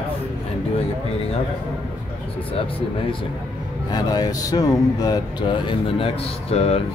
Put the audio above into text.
And doing a painting of it. So it's absolutely amazing. And I assume that in the next